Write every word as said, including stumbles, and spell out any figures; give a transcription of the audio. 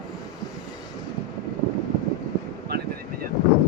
পানিতে নেমে যান।